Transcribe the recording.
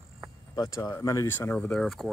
But amenity center over there, of course.